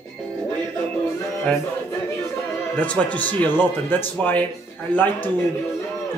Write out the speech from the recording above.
And that's what you see a lot, and that's why I like to